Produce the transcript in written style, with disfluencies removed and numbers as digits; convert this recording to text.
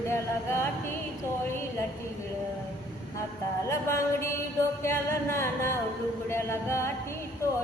लुगड्याला गाठी चोळीला टिळ, हाताला बांगडी डोक्याला नाना, लुगड्याला गाठी.